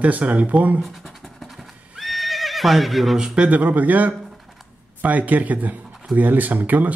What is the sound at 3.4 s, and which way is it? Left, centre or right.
Speech, right.